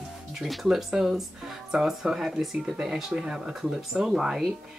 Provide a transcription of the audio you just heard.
drink Calypsos. So I was so happy to see that they actually have a Calypso Light.